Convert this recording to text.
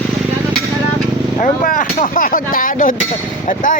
Ano pa? Tanod. Atay.